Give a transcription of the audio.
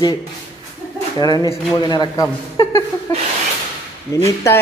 Sekarang ni semua kena rakam. Mini.